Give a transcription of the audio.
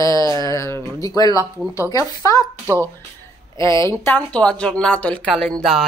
Di quello appunto che ho fatto. Intanto ho aggiornato il calendario.